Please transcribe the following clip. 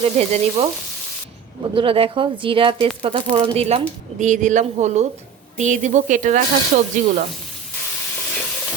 ভেজে নিব। বন্ধুরা দেখো, জিরা তেজপাতা ফোড়ন দিলাম, দিয়ে দিলাম হলুদ, দিয়ে দিব কেটে রাখা সবজিগুলো।